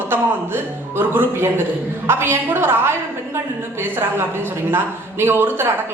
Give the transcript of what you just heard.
மொத்தமாக வந்து ஒரு குரூப் இயங்குது. அப்போ என் கூட ஒரு 1000 பெண்கள் நின்று பேசுகிறாங்க அப்படின்னு சொன்னீங்கன்னா நீங்கள் ஒருத்தர் அடக்கல.